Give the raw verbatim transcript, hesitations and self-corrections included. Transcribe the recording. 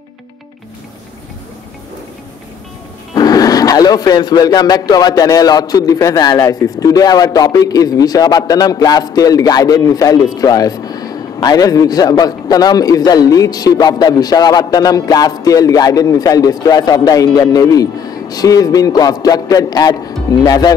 Hello friends, welcome back to our channel Achyut Defense Analysis. Today our topic is Visakhapatnam class stealth guided missile destroyers. I N S Visakhapatnam is the lead ship of the Visakhapatnam class stealth guided missile destroyers of the Indian Navy. She is being constructed at Mazagon.